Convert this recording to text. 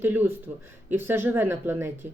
Людство і все живе на планеті.